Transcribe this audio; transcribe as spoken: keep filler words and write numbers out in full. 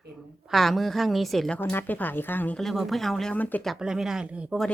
ผ่ามือข้างนี้เสร็จแล้วเขานัดไปผ่าอีกข้างนี้ก็เลยบอกไม่เอาแล้วมันจะจับอะไรไม่ได้เลยเพราะว่า